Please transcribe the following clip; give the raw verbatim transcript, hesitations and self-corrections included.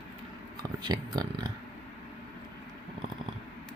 ขอเช็คก่อนนะ อ๋อ